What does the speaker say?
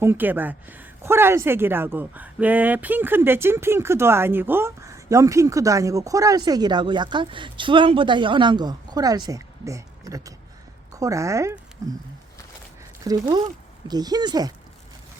봄개발 코랄색이라고. 왜 핑크인데 찐핑크도 아니고 연핑크도 아니고 코랄색이라고 약간 주황보다 연한 거 코랄색. 네, 이렇게 코랄. 그리고 이게 흰색.